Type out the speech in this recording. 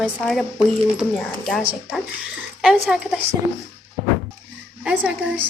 Vesaire bayıldım yani gerçekten. Evet arkadaşlarım. Evet arkadaşlar.